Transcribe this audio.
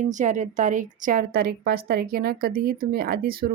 3-4 तारीख, 4 तारीख, 5 तारीख यांना कधीही तुम्ही आधी सुरू.